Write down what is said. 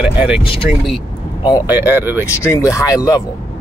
At an extremely high level.